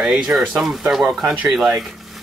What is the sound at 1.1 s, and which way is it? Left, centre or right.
Speech, centre.